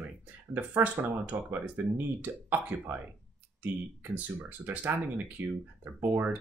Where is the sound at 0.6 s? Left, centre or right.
Right.